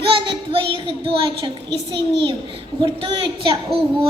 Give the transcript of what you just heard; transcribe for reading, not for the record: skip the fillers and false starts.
Мільйони твоїх дочок і синів гуртуються у.